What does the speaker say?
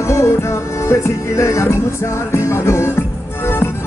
Pe' le carruzza arrivano.